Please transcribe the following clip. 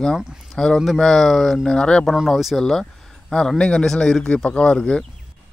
அதில் வந்து நிறையா பண்ணணும்னு அவசியம் இல்லை. ஆனால் ரன்னிங் கண்டிஷனில் இருக்குது, பக்காவாக இருக்குது.